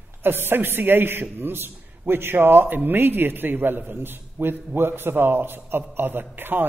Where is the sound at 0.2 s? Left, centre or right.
Right.